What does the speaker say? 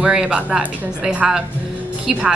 Worry about that because they have keypad.